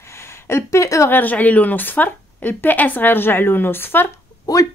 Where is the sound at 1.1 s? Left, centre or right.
Left.